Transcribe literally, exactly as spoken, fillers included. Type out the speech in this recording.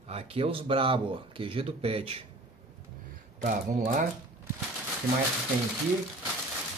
Aqui é os brabo, ó. Q G do Pet. Tá, vamos lá. O que mais que tem aqui?